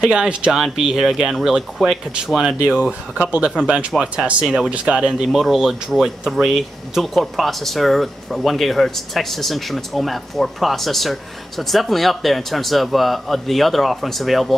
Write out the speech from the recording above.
Hey guys, John B here again, really quick. I just want to do a couple different benchmark testing that we just got in the Motorola Droid 3 dual core processor, 1 gigahertz Texas Instruments OMAP 4 processor. So it's definitely up there in terms of the other offerings available.